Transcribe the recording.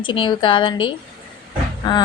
కాదండి.